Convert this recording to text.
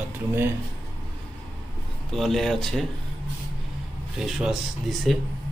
বাথরুমে তোয়ালে আছে, ফেস ওয়াশ দিছে।